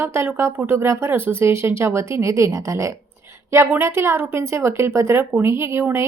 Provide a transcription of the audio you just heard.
तालुका photographer असोसिएशनच्या वतीने देण्यात आलंय. या गुन्ह्यातील आरोपींचे वकीलपत्र कुणीही घेऊ नये.